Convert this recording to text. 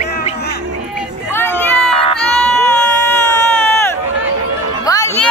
Валера!